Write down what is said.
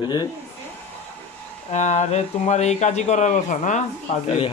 আরে তোমার এই কাজই করার কথা না?